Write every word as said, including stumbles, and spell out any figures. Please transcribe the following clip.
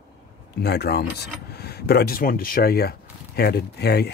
No dramas. But I just wanted to show you how to how,